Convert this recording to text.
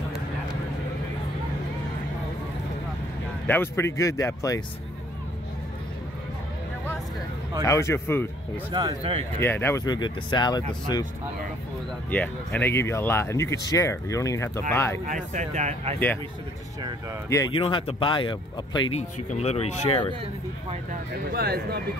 That was pretty good, that place. It was good. Oh, How was your food? No, it was very good. Yeah, that was real good. The salad, the soup. A lot of food. Yeah, and they give you a lot. And you could share. You don't even have to buy. I said that. I said we should have just shared. Yeah, you don't have to buy a plate each. You can literally share it. It's gonna be quite that big. Well, it's not.